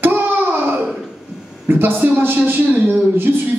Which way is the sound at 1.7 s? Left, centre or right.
Right.